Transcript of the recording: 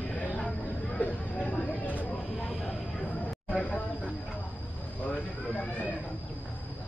Oh, ini belum.